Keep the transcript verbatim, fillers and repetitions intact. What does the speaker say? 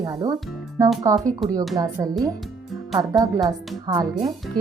ಹಾಲು. ನಾವು ಕಾಫಿ ಕುಡಿಯೋ ಗ್ಲಾಸಲ್ಲಿ ಅರ್ಧ ಗ್ಲಾಸ್ ಹಾಲಿಗೆ.